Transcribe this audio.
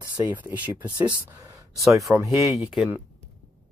To see if the issue persists. So from here you can